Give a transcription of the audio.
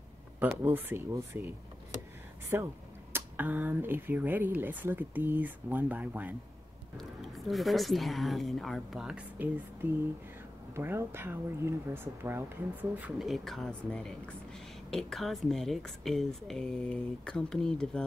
But we'll see, we'll see. So, if you're ready, let's look at these one by one. So the first we have in our box is the Brow Power Universal Brow Pencil from It Cosmetics. It Cosmetics is a company developed